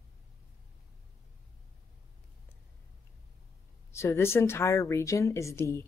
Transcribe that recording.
So this entire region is the